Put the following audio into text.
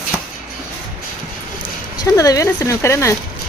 ಚಂದ ಅದಾವೇನ ಸರ್ ನೀವು ಕರೆನ?